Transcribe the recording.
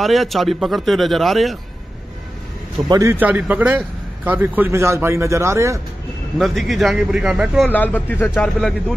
आ रहे हैं, चाबी पकड़ते हुए नजर आ रहे हैं। तो बड़ी चाबी पकड़े, काफी खुश मिजाज भाई नजर आ रहे हैं। नजदीकी जहांगीरपुरी का मेट्रो, लाल बत्ती से 4 पिलर की दूरी।